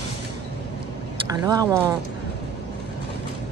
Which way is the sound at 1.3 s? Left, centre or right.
Centre.